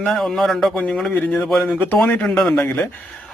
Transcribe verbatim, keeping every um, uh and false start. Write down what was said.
ഒന്നോ രണ്ടോ കുഞ്ഞുങ്ങൾ വിരിഞ്ഞതുപോലെ നിങ്ങൾക്ക് തോന്നിയിട്ടുണ്ടെന്നുണ്ടെങ്കിൽ.